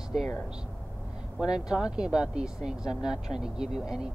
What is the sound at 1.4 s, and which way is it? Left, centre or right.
Speech, centre.